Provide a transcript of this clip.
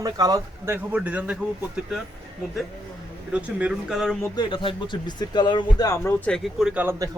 আমরা কালার দেখাবো, ডিজাইন দেখাবো প্রত্যেকটার মধ্যে। এটা হচ্ছে মেরুন কালারের মধ্যে, এটা থাকবে হচ্ছে বিস্কিট কালারের মধ্যে। আমরা হচ্ছে এক এক করে কালার দেখাবো।